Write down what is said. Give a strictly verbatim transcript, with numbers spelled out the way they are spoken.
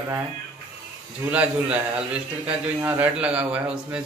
रहा है, झूला झूल रहा है। अल्बेस्टर का जो यहाँ रड लगा हुआ है उसमें।